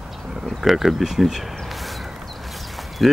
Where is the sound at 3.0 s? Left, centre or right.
Centre.